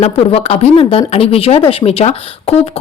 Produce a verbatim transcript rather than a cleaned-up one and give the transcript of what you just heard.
पूर्वक अभिनंदन आणि विजयादशमीच्या खूप.